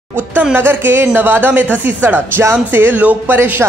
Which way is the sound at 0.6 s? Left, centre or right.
Right.